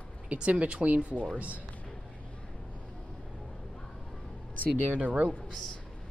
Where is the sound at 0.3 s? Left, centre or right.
Right.